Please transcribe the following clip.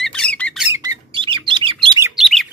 (no speech)